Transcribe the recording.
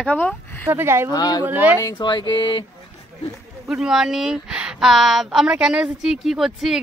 দেখাবো, সাথে যাইবো কিছু বলবে। মর্নিং সবাইকে। Good morning. আমরা কেন এসেছি, কি করছি?